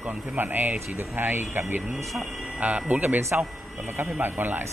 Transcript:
Còn phiên bản E thì chỉ được hai cảm biến sau, bốn cảm biến sau, còn các phiên bản còn lại.